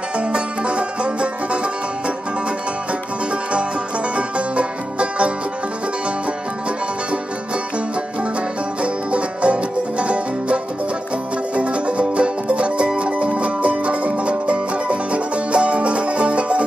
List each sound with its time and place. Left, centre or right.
0.2 s music: right
4.1 s music: right
8.8 s music: right